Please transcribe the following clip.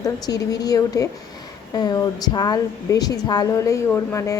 একদম চিড়বিড়িয়ে ওঠে। ওর ঝাল বেশি ঝাল হলেই ওর মানে।